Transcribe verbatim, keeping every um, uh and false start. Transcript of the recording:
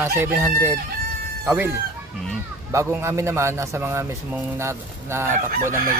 seven hundred kawil. Mm. Bagong amin naman, nasa mga mismong na, natakbo na may